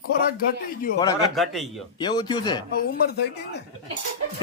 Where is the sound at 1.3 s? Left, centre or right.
Centre.